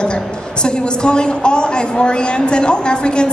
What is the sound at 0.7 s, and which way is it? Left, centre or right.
A man's voice, left.